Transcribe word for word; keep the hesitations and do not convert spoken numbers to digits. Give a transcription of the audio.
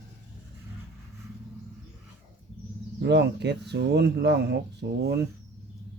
ร่องเจ็ดศูนย์ร่องหกศูนย์